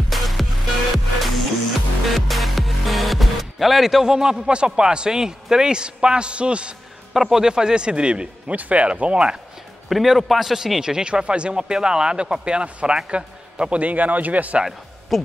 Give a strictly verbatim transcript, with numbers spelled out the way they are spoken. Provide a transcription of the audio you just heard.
Galera, então vamos lá para o passo a passo, hein? Três passos para poder fazer esse drible. Muito fera, vamos lá. Primeiro passo é o seguinte, a gente vai fazer uma pedalada com a perna fraca para poder enganar o adversário. Pum!